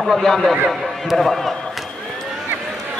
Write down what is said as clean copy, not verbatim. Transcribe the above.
ध्यान देंगे। धन्यवाद।